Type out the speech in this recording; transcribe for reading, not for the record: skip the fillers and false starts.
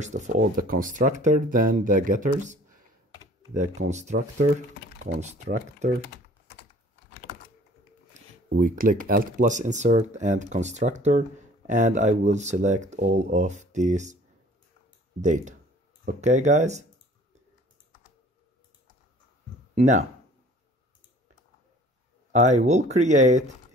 First of all the constructor, then the getters. The constructor. We click Alt plus insert and constructor, and I will select all of these data. Okay guys, now I will create